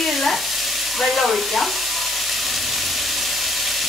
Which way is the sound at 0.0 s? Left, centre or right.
Centre.